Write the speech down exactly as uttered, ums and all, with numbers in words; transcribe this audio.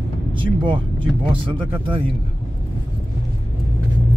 Timbó, Timbó, Santa Catarina.